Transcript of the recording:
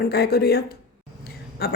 काय करूयात? आपण.